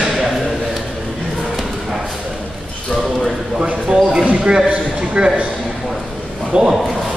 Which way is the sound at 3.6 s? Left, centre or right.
Right.